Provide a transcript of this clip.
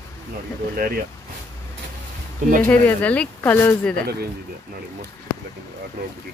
ನೋಡಿ, ಇದು ಲೆಹರಿಯಾ. ಲೆಹರಿಯಾದಲ್ಲಿ ಕಲರ್ಸ್ ಇದೆ. ಕಲರ್ ರೇಂಜ್ ಇದೆ ನೋಡಿ, ಮಸ್ತ್ ಆ ಕಡೆ ಹೋಗ್ಬಿಟ್ಟಿದೆ.